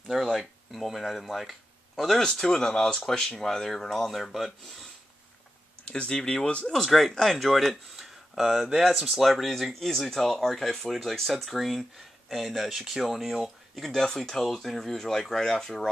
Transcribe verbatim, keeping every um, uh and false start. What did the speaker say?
They were like a moment I didn't like. Well, there was two of them I was questioning why they were even on there, but his D V D was, it was great. I enjoyed it. Uh, they had some celebrities. You can easily tell archive footage like Seth Green and uh, Shaquille O'Neal. You can definitely tell those interviews were like right after the